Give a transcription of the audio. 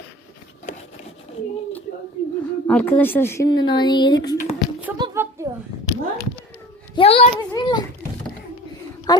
Arkadaşlar şimdi nane yedik. Sopa patlıyor. Yallah bismillah.